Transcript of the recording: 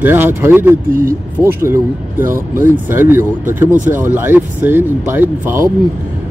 Der hat heute die Vorstellung der neuen Stelvio. Da können wir sie auch live sehen in beiden Farben.